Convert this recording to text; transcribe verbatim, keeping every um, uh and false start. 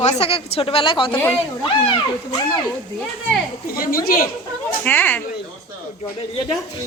বর্ষাকে ছোটবেলায় কত হ্যাঁ। জলের ইয়েটা।